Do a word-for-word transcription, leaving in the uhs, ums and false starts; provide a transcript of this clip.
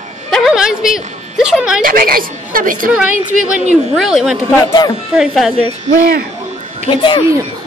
That reminds me. This reminds me. Guys, stop it. This reminds me when you really went to Freddy Fazbear's. Where? Can't see you.